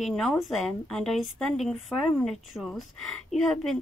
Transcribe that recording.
You know them and are standing firm in the truth you have been.